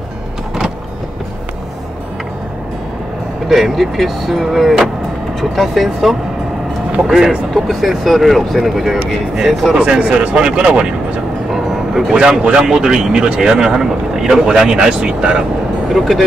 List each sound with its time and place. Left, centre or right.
3.4 s speech: centre
7.5 s speech: centre
9.8 s speech: right
11.5 s vehicle: centre
12.1 s speech: centre
14.9 s speech: right
15.9 s speech: centre